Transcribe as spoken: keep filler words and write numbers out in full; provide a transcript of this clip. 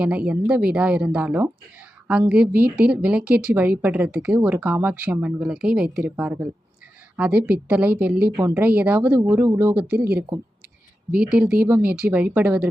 என எந்த வீடாக இருந்தாலும் அங்கு வீட்டில் விளக்கேற்றி வழிபடுறதுக்கு ஒரு காமாட்சி அம்மன் விளக்கை வைத்திருப்பார்கள். அது பித்தளை, வெள்ளி போன்ற ஏதாவது ஒரு உலோகத்தில் இருக்கும். வீட்டில் தீபம் ஏற்றி வழிபடுவதற்கு.